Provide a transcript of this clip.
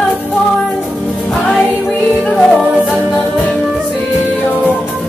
High wi the rose and the Lindsay, oh.